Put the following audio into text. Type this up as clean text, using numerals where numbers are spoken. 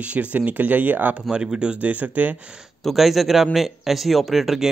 Share से निकल जाइए, आप हमारी वीडियोस देख सकते हैं। तो गाइज़ अगर आपने ऐसे ही ऑपरेटर गेम।